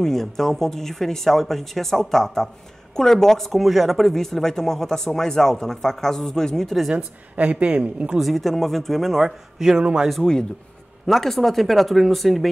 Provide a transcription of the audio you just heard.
Então é um ponto de diferencial aí pra gente ressaltar, tá? Cooler Box, como já era previsto, ele vai ter uma rotação mais alta, na casa dos 2.300 RPM, inclusive tendo uma ventoinha menor, gerando mais ruído. Na questão da temperatura no Cinebench.